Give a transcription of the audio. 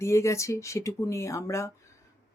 দিয়ে গেছে সেটুকু নিয়ে আমরা।